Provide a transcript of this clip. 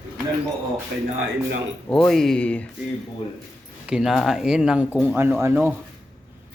Tignan mo, oh, kinain ng Uy, ibon. Kinain ng kung ano-ano.